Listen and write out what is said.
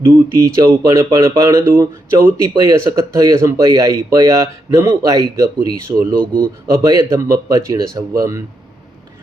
દૂતી ચૌપણ પણ પણ દુ ચૌતી પય સકથય સંપયાઈ પયા નમુ આઈ ગપુરીસો લોગુ અભય ધમ્મપ્પ ચિણ સવ્વમ.